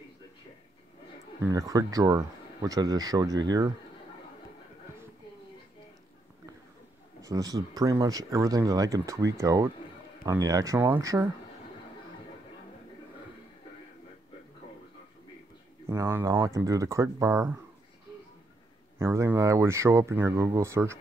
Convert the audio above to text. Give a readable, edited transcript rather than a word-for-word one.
And your quick drawer, which I just showed you here. So this is pretty much everything that I can tweak out on the Action Launcher. You know, now I can do the quick bar. Everything that I would show up in your Google search.